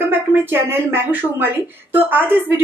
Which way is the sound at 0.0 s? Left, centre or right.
Right.